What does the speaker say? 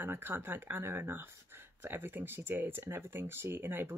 And I can't thank Anna enough for everything she did and everything she enabled.